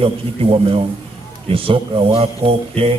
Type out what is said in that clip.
Kiti Kisoka wako.